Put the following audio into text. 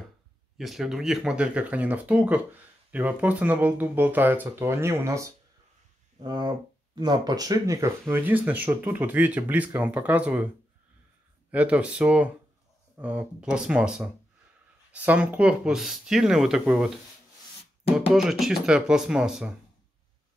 Если в других модельках они на втулках, либо просто на болту болтаются, то они у нас на подшипниках. Но единственное, что тут, вот видите, близко вам показываю, это все пластмасса. Сам корпус стильный вот такой вот, но тоже чистая пластмасса.